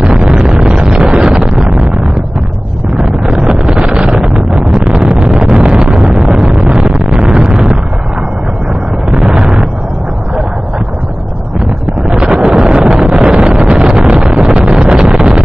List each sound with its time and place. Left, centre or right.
0.0 s wind noise: centre
1.9 s a sound: right
3.0 s wind noise: centre
3.3 s vehicle: centre
4.0 s wind noise: centre
4.6 s a sound: centre
9.1 s explosion: centre
12.1 s wind noise: right